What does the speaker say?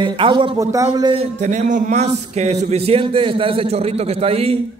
Agua potable tenemos más que suficiente, está ese chorrito que está ahí.